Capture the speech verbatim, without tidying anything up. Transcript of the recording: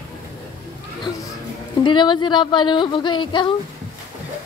Hindi naman si Rafa, ano mo ba ikaw?